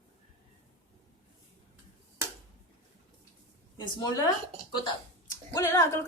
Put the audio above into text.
Yang smaller, kau tak boleh lah kalau.